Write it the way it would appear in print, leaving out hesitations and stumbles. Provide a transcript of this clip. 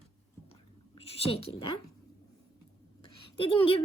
Şu şekilde. Dediğim gibi.